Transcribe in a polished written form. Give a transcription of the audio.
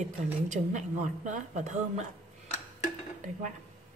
Thịt và miếng trứng lại ngọt nữa và thơm nữa. Đây các bạn.